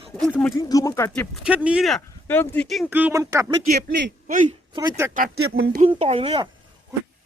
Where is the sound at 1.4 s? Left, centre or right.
Centre.